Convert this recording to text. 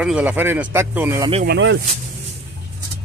De la feria en Stockton, el amigo Manuel.